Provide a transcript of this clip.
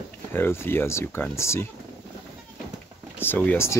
Healthy, as you can see. So we are still